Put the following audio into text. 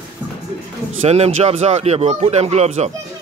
Send them jobs out there, bro. Put them gloves up.